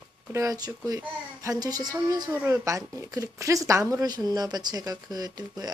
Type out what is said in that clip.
그래가지고 반드시 섬유소를 많이, 그래서 나물을 줬나 봐. 제가 그 누구야.